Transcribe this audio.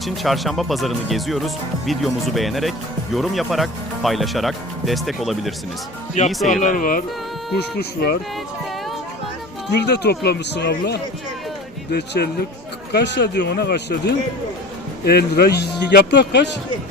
İçin çarşamba pazarını geziyoruz. Videomuzu beğenerek, yorum yaparak, paylaşarak destek olabilirsiniz. İyi seyirler. Yapraklar var, kuşkuş var. Gül de toplamışsın abla. Reçelli. Kaç lira diyorsun ona, kaç lira diyorsun? 50 lira. Yaprak kaç?